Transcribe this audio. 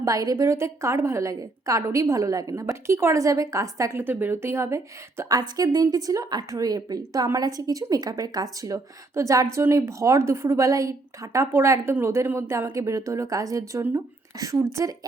বাইরে বেরোতে কার ভালো লাগে? কারোরই ভালো লাগে না, বাট কী করা যাবে, কাজ থাকলে তো বেরোতেই হবে। তো আজকের দিনটি ছিল 18ই এপ্রিল। তো আমার আজকে কিছু মেকআপের কাজ ছিল, তো যার জন্য এই ভর দুপুরবেলা এই ঠাটা পোড়া একদম রোদের মধ্যে আমাকে বেরোতে হলো কাজের জন্য। সূর্যের।